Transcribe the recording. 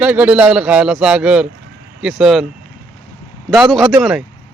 काय गडी लागलं खायला? सागर, किसन, दादू खातो का नाही?